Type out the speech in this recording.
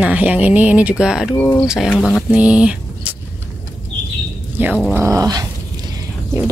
Nah, yang ini juga aduh sayang banget nih. Ya Allah. Ya udah.